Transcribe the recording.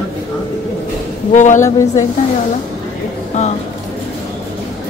वो वाला पीस देखना, ये वाला। हाँ।